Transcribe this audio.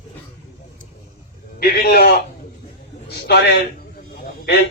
বিভিন্ন স্তরের।